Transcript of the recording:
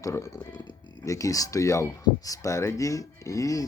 який стояв спереді, і